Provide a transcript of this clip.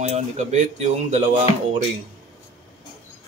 Ngayon, ikabit yung dalawang o-ring.